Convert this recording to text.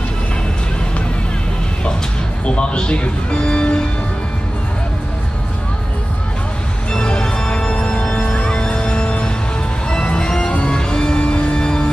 Wo waren wir stehen geblieben?